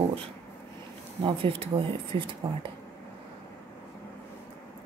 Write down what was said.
Now fifth part.